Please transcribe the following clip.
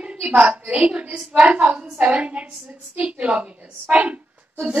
की बात करें तो it is 12,760 kilometres. Fine. तो।